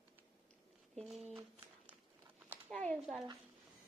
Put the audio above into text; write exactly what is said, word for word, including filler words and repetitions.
Дивіться. Я їх зараз.